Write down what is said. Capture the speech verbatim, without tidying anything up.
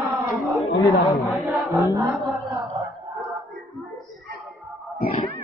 अघि लाग्नु।